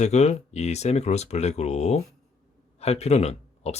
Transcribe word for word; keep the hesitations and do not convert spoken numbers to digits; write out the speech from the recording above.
색을 이 semi gloss black으로 할 필요는 없.